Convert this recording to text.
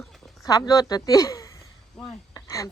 ขับรถว่าติ ว้าย